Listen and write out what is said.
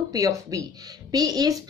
P of B. P is